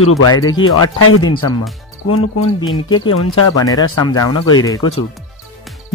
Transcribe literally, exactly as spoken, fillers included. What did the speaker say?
सुरु भएदेखि अट्ठाइस दिनसम्म कुन कुन दिन के के हुन्छ भनेर सम्झाउन गइरहेको छु।